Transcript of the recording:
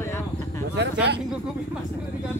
Saking gugup Mas.